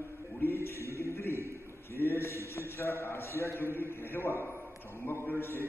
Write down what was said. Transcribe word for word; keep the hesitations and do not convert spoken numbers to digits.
우리 체육인들이 제십칠 차 아시아 경기 대회와 종목별 세계